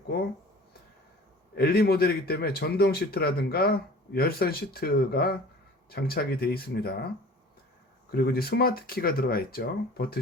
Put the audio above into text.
있고 LE 모델이기 때문에 전동 시트라든가 열선 시트가 장착이 되어 있습니다. 그리고 이제 스마트 키가 들어가 있죠. 버튼.